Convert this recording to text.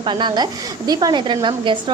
பண்ணாங்க. Deepa Nethran ma'am guest.